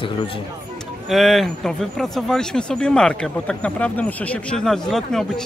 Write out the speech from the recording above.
Tych ludzi? No, wypracowaliśmy sobie markę, bo tak naprawdę muszę się przyznać, zlot miał być